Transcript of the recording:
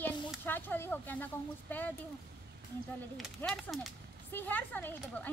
Y el muchacho dijo que anda con ustedes, dijo. Y entonces le dije, Gerson, sí, Gerson, le dije, pues,